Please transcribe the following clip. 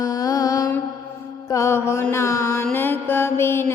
कहो नानक।